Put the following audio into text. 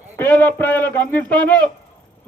పేద ప్రజలకు అందిస్తాను.